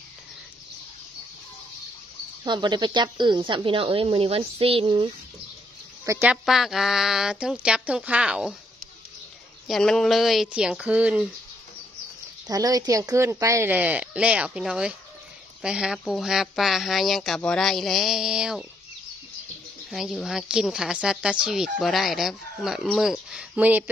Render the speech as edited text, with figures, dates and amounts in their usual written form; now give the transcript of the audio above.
ເຮົາບໍ່ໄດ້ໄປຈັບອຶ່ງຊ້ຳພີ່ນ້ອງເອີຍ ມື້ນີ້ວັນສິນ ໄປຈັບປາກະທັງຈັບທັງພ້າວ ຢ້ານມັນເລີຍທ່ຽງຄືນ ຖ້າເລີຍທ່ຽງຄືນໄປແລ້ວ ແລ້ວພີ່ນ້ອງເອີຍ ໄປຫາປູຫາປາຫາຫຍັງກະບໍ່ໄດ້ແລ້ວ ຫາຢູ່ຫາກິນຂ້າສັດຕັດຊີວິດບໍ່ໄດ້ແລ້ວ ມື້ນີ້.